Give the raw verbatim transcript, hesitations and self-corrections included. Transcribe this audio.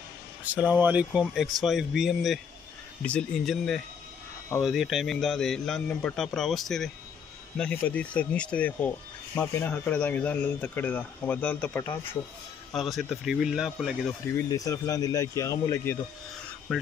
السلام علیکم. ایکس پنځه بي ام دی، ډیزل انجن دی او د دې timing دا دی. لاندې په ټاپ راوستی دی، نښې په دې څه نشته دی، خو ما پې نښه کړې ده، مې ځان له دلته کړې ده. او دلته په ټاپ شو، هغه سي ته free wheel lock ولګېدو، free wheel یې صرف لاندې لاک هغه مو لګېدو.